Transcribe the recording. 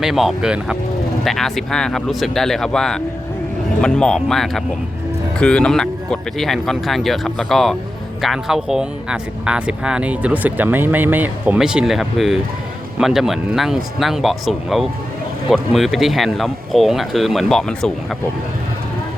ไม่หมอบเกินครับ แต่ R15 ครับรู้สึกได้เลยครับว่า มันหมอบมากครับผม คือน้ำหนักกดไปที่แฮนด์ค่อนข้างเยอะครับ แล้วก็การเข้าโค้ง R10 R15 นี่จะรู้สึกจะไม่ผมไม่ชินเลยครับ คือ มันจะเหมือนนั่งเบาะสูงแล้ว กดมือไปที่แฮนด์แล้วโค้งอ่ะคือเหมือนเบาะมันสูงครับผม